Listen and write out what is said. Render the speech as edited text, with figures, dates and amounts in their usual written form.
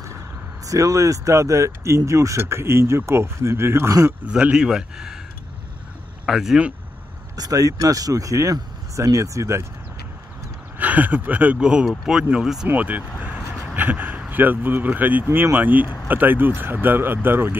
Целое стадо индюшек и индюков на берегу залива. Один стоит на шухере, самец, видать. Голову поднял и смотрит. Сейчас буду проходить мимо, они отойдут от дороги.